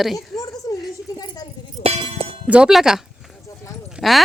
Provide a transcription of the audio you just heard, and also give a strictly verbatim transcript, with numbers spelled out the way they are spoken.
अरे, झोपला का? हा.